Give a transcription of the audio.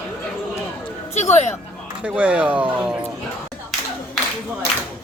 최고예요. 최고예요.